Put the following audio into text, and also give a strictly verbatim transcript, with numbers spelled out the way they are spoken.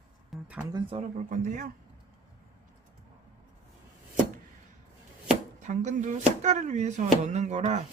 당근 썰어 볼 건데요. 당근도 색깔을 위해서 넣는 거라.